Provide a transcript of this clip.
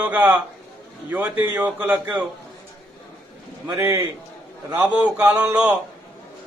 యువతీ యువకులకు మరి రాబో కాలంలో.